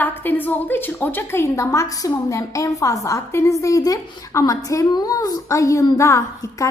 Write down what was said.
Akdeniz olduğu için Ocak ayında maksimum nem en fazla Akdeniz'deydi. Ama Temmuz ayında dikkat.